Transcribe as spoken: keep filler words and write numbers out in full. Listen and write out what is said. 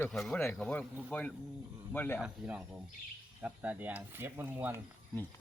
ข่อยบ่ได้เขาบ่บ่บ่แล้ว พี่น้องผมกับตาแดงเก็บมันมวน นี่